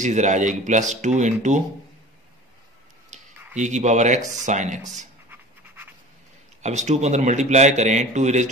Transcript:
इसी तरह आ जाएगी, प्लस 2 इंटू ई की power x sine x. अब इस 2 को अंदर मल्टीप्लाई करें, 2 e raise।